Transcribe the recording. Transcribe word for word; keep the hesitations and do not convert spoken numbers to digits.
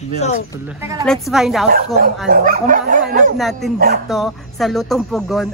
So, let's find out kung ano, kung mahanap natin dito sa Lutong Pugon.